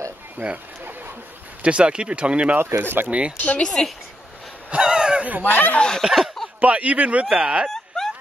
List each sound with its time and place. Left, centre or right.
0.4 s speech: right
1.6 s speech: right
2.8 s speech: right
3.1 s speech: right
3.3 s speech: left
3.6 s speech: centre
4.6 s a sound: centre
5.4 s speech: left
5.8 s speech: centre
6.1 s speech: centre
6.6 s speech: right
7.7 s a sound: centre